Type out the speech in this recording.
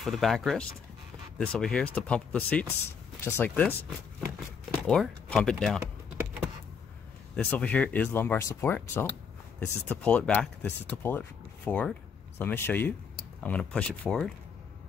For the backrest, this over here is to pump up the seats, just like this, or pump it down. This over here is lumbar support, so this is to pull it back, this is to pull it forward. So let me show you. I'm going to push it forward.